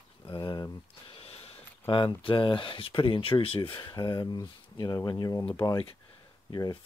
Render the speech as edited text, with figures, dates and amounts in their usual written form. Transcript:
And it's pretty intrusive, you know, when you're on the bike, you're